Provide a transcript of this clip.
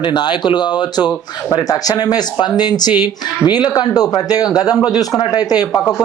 నాయకులు కావచ్చు, మరి తక్షణమే స్పందించి వీళ్ళకంటూ ప్రత్యేకంగా గతంలో చూసుకున్నట్టయితే పక్కకు.